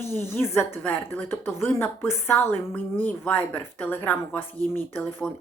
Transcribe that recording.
Її затвердили, тобто ви написали мені Viber, в Telegram у вас є мій телефон.